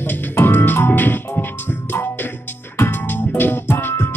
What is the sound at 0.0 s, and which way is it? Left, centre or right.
Music, left.